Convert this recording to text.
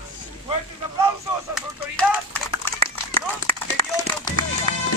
Fuertes aplausos a su autoridad, ¿no? Que Dios los bendiga.